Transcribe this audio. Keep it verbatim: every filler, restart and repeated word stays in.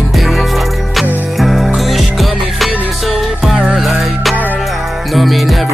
Day. Kush got me feeling so paralyzed. No me never.